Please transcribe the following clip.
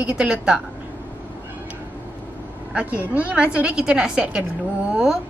Kita letak. Okey, ni maksud dia kita nak setkan dulu.